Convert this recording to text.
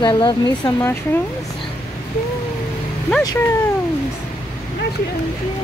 I love me some mushrooms. Mushrooms! Mushrooms, yeah.